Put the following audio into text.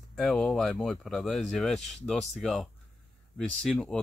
Evo, ovaj moj paradajz je već dostigao visinu od